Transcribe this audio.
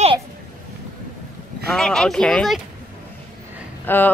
This. And he was like,